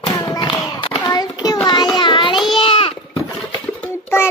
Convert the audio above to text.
कोल की आवाज आ रही है।